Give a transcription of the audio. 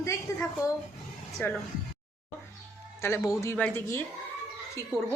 দেখতে থাকো। চলো তাহলে বৌদির বাড়িতে গিয়ে কি করব।